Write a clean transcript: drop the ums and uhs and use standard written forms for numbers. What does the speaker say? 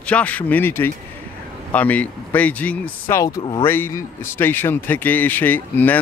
মিনিটেই আমি Beijing south rail station থেকে এসে।